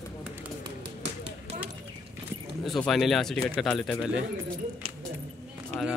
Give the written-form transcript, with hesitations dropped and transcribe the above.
So finally यहाँ से ticket कटा लेते हैं पहले।